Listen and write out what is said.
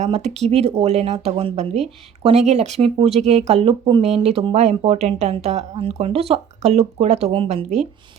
ಮತ್ತು ಕಿವಿದು ಓಲೆನ ತೊಗೊಂಡು ಬಂದ್ವಿ. ಕೊನೆಗೆ ಲಕ್ಷ್ಮೀ ಪೂಜೆಗೆ ಕಲ್ಲುಪ್ಪು ಮೇನ್ಲಿ ತುಂಬ ಇಂಪಾರ್ಟೆಂಟ್ ಅಂತ ಅಂದ್ಕೊಂಡು, ಸೊ ಕಲ್ಲುಪ್ಪು ಕೂಡ ತೊಗೊಂಡ್ಬಂದ್ವಿ.